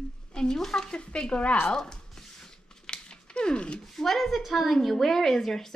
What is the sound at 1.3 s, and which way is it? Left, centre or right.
Speech, left.